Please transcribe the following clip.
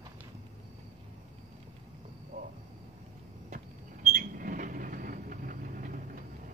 Oh.